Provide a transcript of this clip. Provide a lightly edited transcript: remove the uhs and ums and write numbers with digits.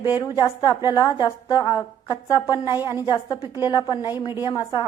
पेरू जास्त आपल्याला जास्त कच्चा पण नाही आणि जास्त पिकलेला पण नाही, मीडियम असा.